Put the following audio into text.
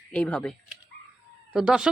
এইভাবে। তো দর্শক।